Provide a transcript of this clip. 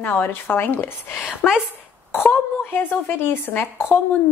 Na hora de falar inglês. Mas como resolver isso, né? Como